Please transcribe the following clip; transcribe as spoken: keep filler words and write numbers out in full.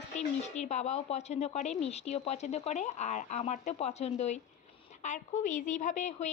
মিষ্টির বাবাও পছন্দ করে, মিষ্টিও পছন্দ করে, আর আমার তো পছন্দই। আর খুব ইজিভাবে হয়ে।